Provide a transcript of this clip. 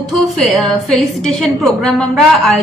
Felicitation programme আমরা।